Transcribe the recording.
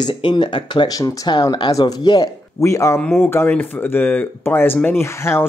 In a collection town as of yet. We are more going for the buy as many houses.